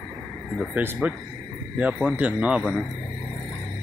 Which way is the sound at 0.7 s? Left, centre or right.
Right.